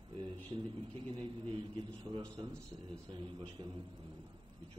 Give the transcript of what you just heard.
Şimdi ülke geneliyle ilgili sorarsanız Sayın İl Başkanım birçok